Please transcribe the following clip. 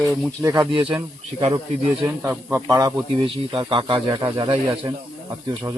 মুচলেখা দিয়েছেন, স্বীকারোক্তি দিয়েছেন, তার পাড়া প্রতিবেশী, তার কাকা জ্যাঠা যারাই আছেন, আত্মীয় স্বজন।